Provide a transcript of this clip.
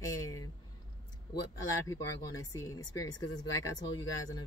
And what a lot of people are going to see and experience. Because it's like I told you guys in a